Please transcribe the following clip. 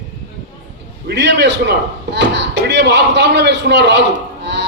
విడియం వేసుకున్నాడు. విడియం ఆకుతామలం వేసుకున్నాడు రాజు.